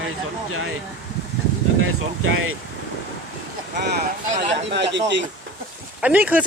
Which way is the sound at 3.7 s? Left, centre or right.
Right.